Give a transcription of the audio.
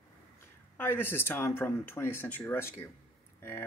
Hi, this is Tom from 20th Century Rescue. And